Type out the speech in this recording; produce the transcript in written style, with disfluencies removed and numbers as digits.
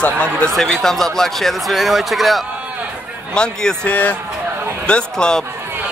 What's up, Monkey Bits TV? Thumbs up, like, share this video. Anyway, check it out. Monkey is here. This club.